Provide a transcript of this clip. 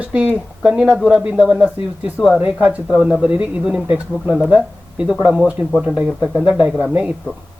ದೃಷ್ಟಿ ಕಣ್ಣಿನ ದೂರಬಿಂದವನ್ನು ಸೂಚಿಸುವ ರೇಖಾಚಿತ್ರವನ್ನು ಬರೀರಿ. ಇದು ನಿಮ್ಮ ಟೆಕ್ಸ್ಟ್ ಬುಕ್ನಲ್ಲದ. ಇದು ಕೂಡ ಮೋಸ್ಟ್ ಇಂಪಾರ್ಟೆಂಟ್ ಆಗಿರ್ತಕ್ಕಂಥ ಡಯಾಗ್ರಾಮ್ನೇ ಇತ್ತು.